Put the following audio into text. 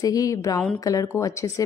ही brown colour को अच्छे से।